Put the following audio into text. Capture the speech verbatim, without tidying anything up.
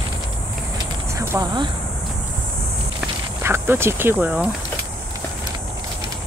사과. 닭도 지키고요.